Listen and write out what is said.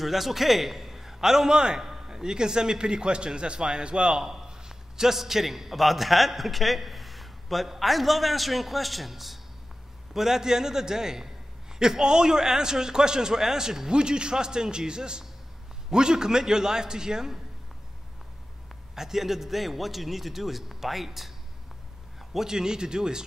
That's okay. I don't mind. You can send me pity questions. That's fine as well. Just kidding about that, okay? But I love answering questions. But at the end of the day, if all your questions were answered, would you trust in Jesus? Would you commit your life to Him? At the end of the day, what you need to do is bite. What you need to do is